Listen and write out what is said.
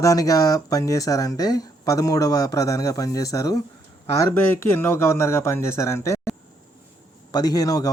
ప్రధానిగా పనిచేశారంటే 13వ ప్రధానిగా పనిచేశారు. ఆర్బీఐకి ఎన్నో గవర్నర్గా పనిచేశారంటే 15వ.